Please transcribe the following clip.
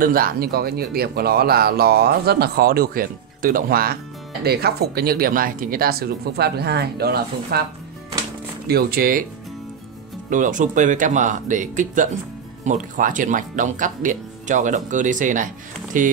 Đơn giản nhưng có cái nhược điểm của nó là nó rất là khó điều khiển tự động hóa. Để khắc phục cái nhược điểm này thì người ta sử dụng phương pháp thứ hai, đó là phương pháp điều chế đồ động xung PWM để kích dẫn một cái khóa chuyển mạch đóng cắt điện cho cái động cơ DC này. Thì